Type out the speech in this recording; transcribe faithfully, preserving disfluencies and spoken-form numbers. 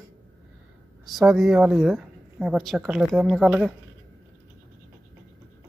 शायद ये वाली है, एक बार चेक कर लेते हैं हम निकाल के।